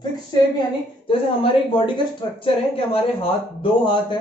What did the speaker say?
Fix shape यानी जैसे हमारे एक बॉडी का स्ट्रक्चर है कि हमारे हाथ, दो हाथ है।